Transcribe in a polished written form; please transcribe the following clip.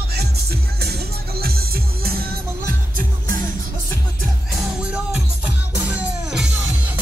MCA, like a lemon to a lime, a lime to a lemon, a super deaf L with all the fine women.